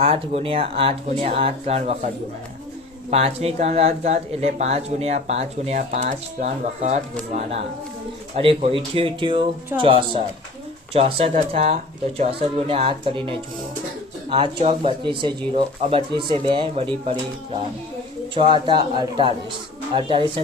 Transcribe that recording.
8 ગુણ્યા 8 ગુણ્યા 8 ત્રણ વખત ગુણવાના. પાંચની ત્રણ ઘાત એટલે 5 ગુણ્યા 5 ગુણ્યા 5 ત્રણ વખત ગુણવાના. દેખો, ઇઠ્યું ઇઠ્યું 64. 64 હતા તો 64 ગુણ્યા 8 કરીને જુઓ. 8 ચોક 32 0, 32 2, વળી પડી 3, 6 હતા 48, 48.